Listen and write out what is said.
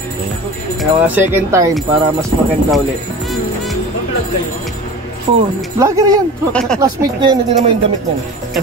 Kaya mga second time para mas maganda uli. Vlog kayo? Oh, vlogger yan. Classmate ko yan. Hindi naman yung damit niyan.